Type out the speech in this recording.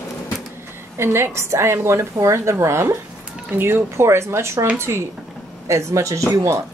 And next I am going to pour the rum. And you pour as much rum to as much as you want.